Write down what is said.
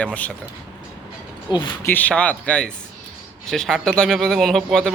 আমার সাথে। উফ, কি স্বাদ গাইস! সে স্বাদটা তো আমি আপনাদের অনুভব করাতে।